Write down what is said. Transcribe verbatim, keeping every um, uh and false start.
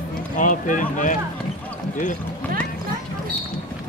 Aferin be. Yürü.